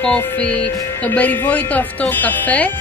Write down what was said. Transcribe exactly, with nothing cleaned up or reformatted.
Coffee, τον περιβόητο αυτό καφέ.